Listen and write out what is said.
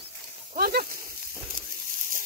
खोल।